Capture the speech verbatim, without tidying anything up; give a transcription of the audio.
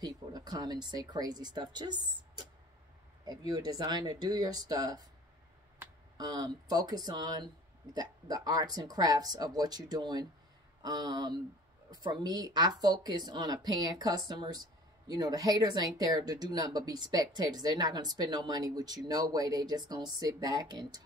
People to come and say crazy stuff. Just, if you're a designer, do your stuff. Um, focus on the, the arts and crafts of what you're doing. Um, for me, I focus on a paying customers. You know, the haters ain't there to do nothing but be spectators. They're not gonna spend no money with you. No way. They just gonna sit back and